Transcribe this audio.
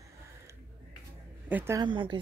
Esta